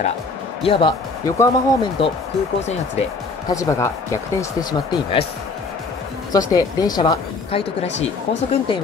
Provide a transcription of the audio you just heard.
ら、いわば横浜方面と空港線発で立場が逆転してしまっています。そして電車は快特らしい高速運転。